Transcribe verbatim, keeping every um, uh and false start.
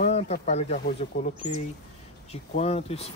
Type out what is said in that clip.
Quanta palha de arroz eu coloquei, de quanto.